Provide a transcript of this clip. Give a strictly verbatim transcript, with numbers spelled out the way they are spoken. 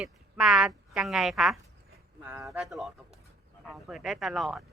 มายังไงคะ มาได้ตลอดครับผม อ๋อเปิดได้ตลอด